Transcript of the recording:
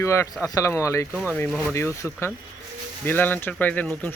Viewers, আসসালামু আলাইকুম। আমি মোহাম্মদ ইউসুফ খান, বিলাল এন্টারপ্রাইজের নতুন।